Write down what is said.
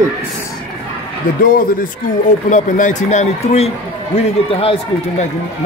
The doors of this school opened up in 1993. We didn't get to high school until